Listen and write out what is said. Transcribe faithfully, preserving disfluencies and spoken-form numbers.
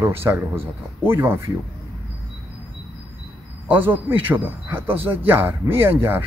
Magyarországra hozatal. Úgy van, fiúk. Az ott micsoda? Hát az egy gyár. Milyen gyár?